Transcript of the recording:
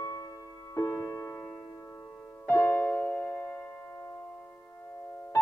(no speech)